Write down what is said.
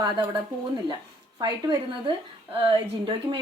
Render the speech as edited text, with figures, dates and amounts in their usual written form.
വാദം അവിടെ പോകുന്നില്ല. ഫൈറ്റ് വരുന്നത് ജിന്റോയ്ക്ക്.